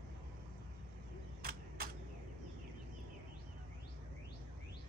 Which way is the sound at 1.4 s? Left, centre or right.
Right.